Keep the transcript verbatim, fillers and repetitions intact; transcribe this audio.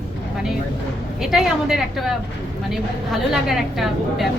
মানে এটাই আমাদের একটা মানে ভালো লাগার একটা ব্যাপার।